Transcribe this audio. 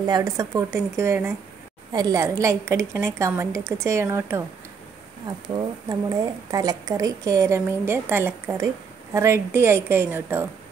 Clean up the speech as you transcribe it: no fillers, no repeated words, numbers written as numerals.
എല്ലാവരുടെ സപ്പോർട്ട് എനിക്ക് വേണേ. എല്ലാവരും ലൈക്ക് അടിക്കണേ, കമൻറ്റൊക്കെ ചെയ്യണം കേട്ടോ. അപ്പോൾ നമ്മുടെ തലക്കറി, കേരമീന്റെ തലക്കറി റെഡി ആയി കഴിഞ്ഞു കേട്ടോ.